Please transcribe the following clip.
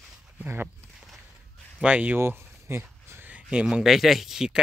นะครับ ไวอยู่ นี่หม่องใดได้ขี้ไก่